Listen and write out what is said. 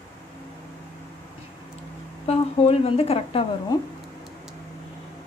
இப்போ ஹோல் வந்து கரெக்டாக வரும்.